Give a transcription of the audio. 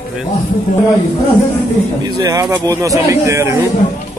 Bezerrada boa do nosso amigo Délio, viu?